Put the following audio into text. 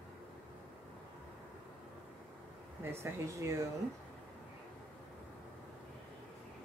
Nessa região.